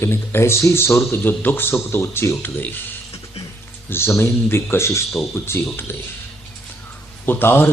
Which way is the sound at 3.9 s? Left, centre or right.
Left.